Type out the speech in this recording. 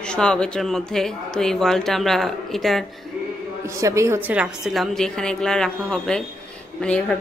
সব এটার মধ্যে। তো এই ওয়ালটা আমরা এটার হিসাবেই হচ্ছে রাখছিলাম যে এখানে এগুলা রাখা হবে, মানে এভাবে।